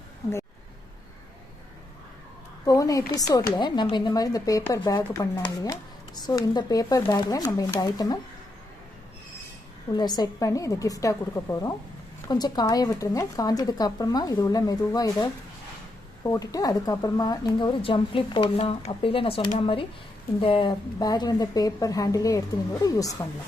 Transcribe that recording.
போன எபிசோடில் நம்ம இந்த மாதிரி இந்த பேப்பர் பேக் பண்ணோம் இல்லையா? ஸோ இந்த பேப்பர் பேக்கில் நம்ம இந்த ஐட்டமை உள்ளே செட் பண்ணி இதை கிஃப்டாக கொடுக்க போகிறோம். கொஞ்சம் காய விட்டுருங்க. காஞ்சதுக்கு அப்புறமா இது உள்ள மெதுவாக இதை போட்டுட்டு அதுக்கப்புறமா நீங்கள் ஒரு ஜம்ப் கிளிப் போடலாம். அப்படி இல்லை நான் சொன்ன மாதிரி இந்த பேக்கில் இந்த பேப்பர் ஹேண்டிலே எடுத்து நீங்கள் கூட யூஸ் பண்ணலாம்.